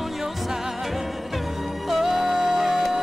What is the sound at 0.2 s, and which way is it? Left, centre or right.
Music, centre.